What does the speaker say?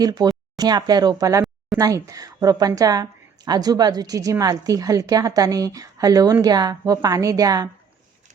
पोषण हे आपल्या रोपाला मिळत नाहीत. रोपांच्या आजूबाजूची जी माती हलक्या हाताने हलवून घ्या व पाणी द्या.